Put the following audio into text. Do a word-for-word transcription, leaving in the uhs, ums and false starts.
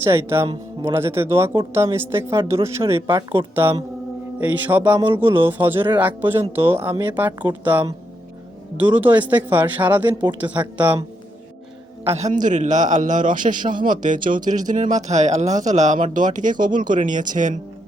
চাইতাম, মোনাজাতে দোয়া করতাম, ইস্তেগফার, দুরূদ শরীফ পাঠ করতাম। এই সব আমলগুলো ফজরের আগ পর্যন্ত আমি পাঠ করতাম। দুরূদ ও ইস্তেগফার সারাদিন পড়তে থাকতাম। আলহামদুলিল্লাহ, আল্লাহর অশেষ রহমতে চৌত্রিশ দিনের মাথায় আল্লাহ তাআলা আমার দোয়াটিকে কবুল করে নিয়েছেন।